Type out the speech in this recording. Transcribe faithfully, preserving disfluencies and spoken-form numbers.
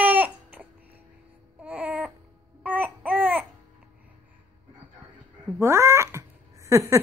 What?